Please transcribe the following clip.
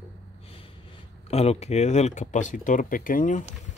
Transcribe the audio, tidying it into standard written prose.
A lo que es el capacitor pequeño.